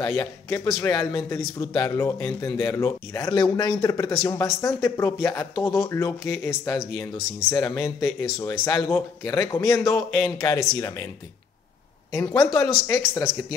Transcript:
Que pues realmente disfrutarlo, entenderlo y darle una interpretación bastante propia a todo lo que estás viendo. Sinceramente, eso es algo que recomiendo encarecidamente. En cuanto a los extras que tiene